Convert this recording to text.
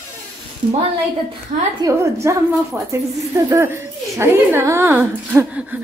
मलाई त थाहा थियो, जाममा फसेको जस्तो त छैन।